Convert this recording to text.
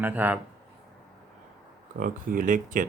นะครับ ก็คือเลข7